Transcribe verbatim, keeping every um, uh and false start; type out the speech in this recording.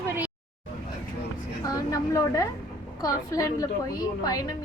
நம்மளோட காஃப்லேண்டில் போய் பயணம்.